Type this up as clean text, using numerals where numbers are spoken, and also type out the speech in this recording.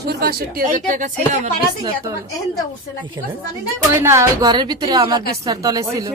62,000 টাকা ছিল আমার বিছনার তলে। ওই না, ওই ঘরের ভিতরে আমার বিছনার তলে ছিল।